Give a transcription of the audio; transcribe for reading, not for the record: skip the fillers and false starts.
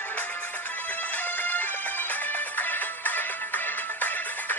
(no speech)